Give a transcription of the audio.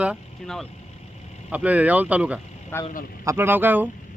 चिनावल. आपल्या यावल तालुका. रावेर तालुका. आपलं नाव काय हो?